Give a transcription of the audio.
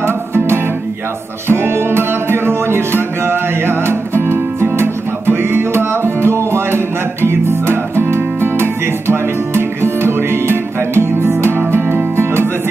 Я сошел на перроне шагая, где можно было вдоволь напиться. Здесь памятник истории томится. За